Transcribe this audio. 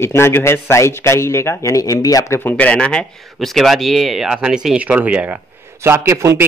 इतना जो है साइज का ही लेगा, यानी MB आपके फ़ोन पे रहना है। उसके बाद ये आसानी से इंस्टॉल हो जाएगा। सो आपके फ़ोन पे।